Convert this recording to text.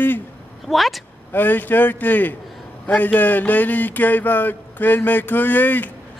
What? I was thirsty. And the lady gave out Christmas cookies.